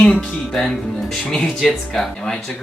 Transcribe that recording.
Miękki bębny, śmiech dziecka. Nie ma niczego.